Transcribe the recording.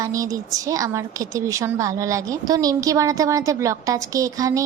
বানিয়ে দিচ্ছে, আমার খেতে ভীষণ ভালো লাগে। তো নিমকি বানাতে বানাতে ব্লগটা আজকে এখানে।